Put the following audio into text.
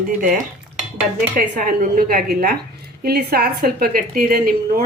ಇದೆ, ಬದನೆಕಾಯಿ ಸಹ ನುಣ್ಣಗಾಗಿಲ್ಲ. ಇಲ್ಲಿ ಸಾರು ಸ್ವಲ್ಪ ಗಟ್ಟಿ ಇದೆ, ನಿಮ್ಗೆ.